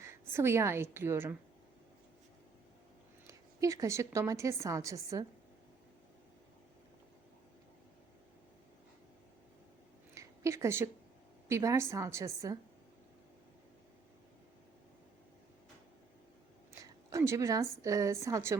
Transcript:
Sıvı yağ ekliyorum. Bir kaşık domates salçası, bir kaşık biber salçası. Önce biraz salçamı